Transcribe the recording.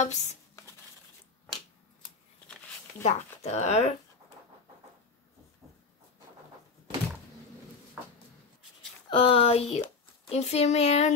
Doctor. Infirmier.